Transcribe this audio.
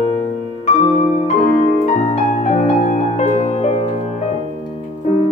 (no speech)